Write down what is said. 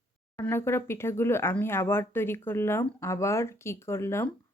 রান্না করা পিঠাগুলো আমি আবার তৈরি করলাম, আবার কি করলাম।